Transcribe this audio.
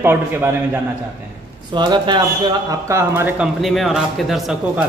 Powder के बारे में जानना चाहते हैं। स्वागत है आपका हमारे कंपनी में और आपके दर्शकों का।